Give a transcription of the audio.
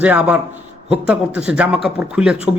যে আবার হত্যা করতেছে, জামা কাপড় খুলে ছবি।